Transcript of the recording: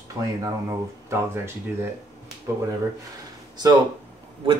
Playing. I don't know if dogs actually do that, but whatever. So with